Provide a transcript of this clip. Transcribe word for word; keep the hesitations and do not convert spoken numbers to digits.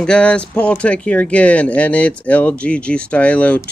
Guys, Paul Tech here again, and it's L G G Stylo.